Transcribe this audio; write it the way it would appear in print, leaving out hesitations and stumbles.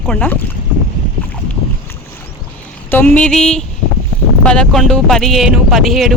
9, 11, 15, 17.